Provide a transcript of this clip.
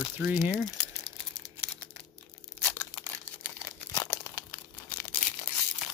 3 here.